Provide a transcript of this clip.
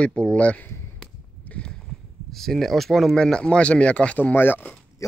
Huipulle. Sinne olisi voinut mennä maisemia kahtomaan ja.